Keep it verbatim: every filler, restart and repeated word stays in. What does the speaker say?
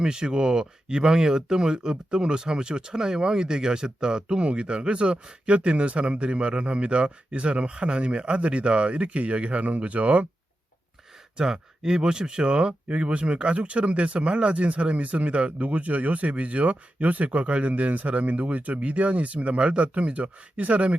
이시고 이방의 으뜸을 으뜸으로 삼으시고 천하의 왕이 되게 하셨다. 두목이다. 그래서 곁에 있는 사람들이 말을 합니다. 이 사람은 하나님의 아들이다. 이렇게 이야기하는 거죠. 자, 이 보십시오. 여기 보시면 가죽처럼 돼서 말라진 사람이 있습니다. 누구죠? 요셉이죠. 요셉과 관련된 사람이 누구 있죠? 미디안이 있습니다. 말다툼이죠. 이 사람이.